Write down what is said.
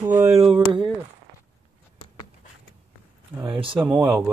Right over here. There's some oil,